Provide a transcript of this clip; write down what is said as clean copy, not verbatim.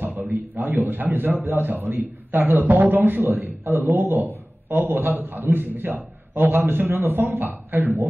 巧克力，然后有的产品虽然不叫巧克力，但是它的包装设计、它的 logo，包括它的卡通形象，包括他们宣传的方法，开始模。